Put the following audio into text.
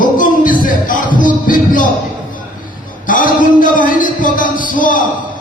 হুকুম দিছে তার ফুট বিপ্লব, তার গুন্ডা বাহিনীর প্রধান সোয়া।